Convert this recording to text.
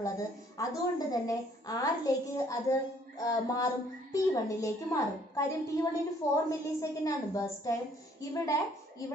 ഉള്ളത്. അതുകൊണ്ട് തന്നെ ആരിലേക്ക് അത് മാറും? P1-ലേക്ക് മാറും. കാര്യം P1-ന് 4 മില്ലി സെക്കൻഡ് ആണ് ബേസ്റ്റ് ടൈം. ഇവിടെ.